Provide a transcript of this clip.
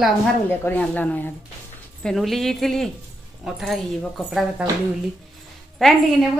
ଅନ୍ଧାର ଭଳିଆ କରି ଆନଲାନ ଇହାଦେ। ଫେନ୍ ଉଲି ଯାଇଥିଲି, ଅଥା ହେଇଯିବ କପଡ଼ା ଲତା ଉଲି ଉଲି। ପାଏନ୍ ଟିକେ ନେବୁ।